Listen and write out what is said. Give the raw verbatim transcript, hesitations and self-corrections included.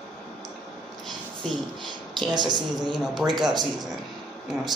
See, Cancer season, you know, breakup season. You know what I'm saying?